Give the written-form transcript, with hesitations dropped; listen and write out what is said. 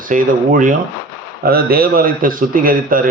செய்த ஊழியம், அதாவது தேவாலயத்தை சுத்திகரித்தார்.